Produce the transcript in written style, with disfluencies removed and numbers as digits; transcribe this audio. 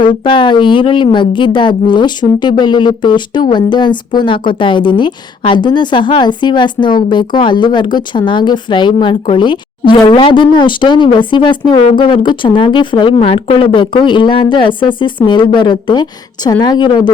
ಸ್ವಲ್ಪ ಈರುಳ್ಳಿ ಮಗ್ಗಿದ್ದಾದ್ಮೇಲೆ ಶುಂಠಿ ಬೆಳ್ಳುಳ್ಳಿ ಪೇಸ್ಟು ಒಂದೇ ಒಂದು ಸ್ಪೂನ್ ಹಾಕೋತಾ ಇದ್ದೀನಿ. ಅದನ್ನು ಸಹ ಹಸಿ ವಾಸನೆ ಹೋಗಬೇಕು, ಅಲ್ಲಿವರೆಗೂ ಚೆನ್ನಾಗಿ ಫ್ರೈ ಮಾಡ್ಕೊಳ್ಳಿ. ಎಲ್ಲದನ್ನು ಅಷ್ಟೇ ನೀವು ಹಸಿ ವಾಸನೆ ಹೋಗೋವರೆಗೂ ಚೆನ್ನಾಗಿ ಫ್ರೈ ಮಾಡ್ಕೊಳ್ಳಬೇಕು. ಇಲ್ಲ ಅಂದರೆ ಹಸಿ ಹಸಿ ಸ್ಮೆಲ್ ಬರುತ್ತೆ, ಚೆನ್ನಾಗಿರೋದಿಲ್ಲ.